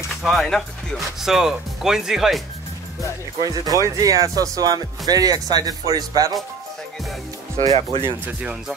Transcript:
छ होइन। सो कोइन्जी खै, कोइन्जी यहाँ छ। So I'm very excited for his battle. So yeah, भोलि हुन्छ जे हुन्छ।